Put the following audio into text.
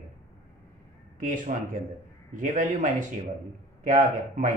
Case one के अंदर ये वैल्यू माइनस ये वैल्यू क्या आ गया?